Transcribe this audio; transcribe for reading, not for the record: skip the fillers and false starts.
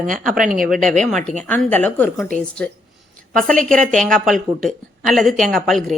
அப்புறம் நீங்கள் விடவே மாட்டீங்க, அந்த அளவுக்கு இருக்கும் டேஸ்ட்டு. பசலைக்கீரை தேங்காய் பால் கூட்டு அல்லது தேங்காய் பால் கிரேவி.